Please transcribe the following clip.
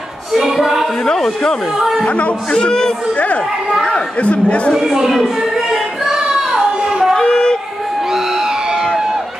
So you know it's coming. I know. Yeah. It's a.